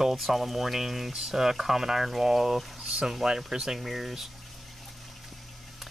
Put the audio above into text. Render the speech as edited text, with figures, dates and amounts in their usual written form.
Gold Solemn Warnings, common Iron Wall, some Light Imprisoning Mirrors.